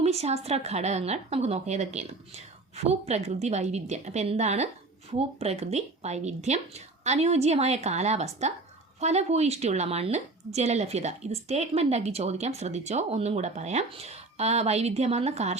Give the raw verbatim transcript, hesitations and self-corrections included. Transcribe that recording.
ഭൂമിശാസ്ത്ര ഘടകങ്ങൾ നമുക്ക് നോക്കാം ഏതൊക്കെയെന്ന്. ഭൂപ്രകൃതി വൈവിധ്യം. അപ്പോൾ എന്താണ് ഭൂപ്രകൃതി വൈവിധ്യം? അനുയോജ്യമായ കാലാവസ്ഥ, ഫലഭൂയിഷ്ടിയുള്ള മണ്ണ്, ജലലഭ്യത. ഇത് സ്റ്റേറ്റ്മെൻ്റ് ആക്കി ചോദിക്കാം, ശ്രദ്ധിച്ചോ. ഒന്നും കൂടെ പറയാം. വൈവിധ്യമാർന്ന കാർഷിക.